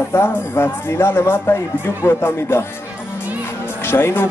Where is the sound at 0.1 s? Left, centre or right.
Left.